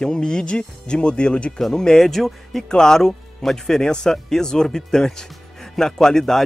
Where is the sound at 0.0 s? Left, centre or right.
Centre.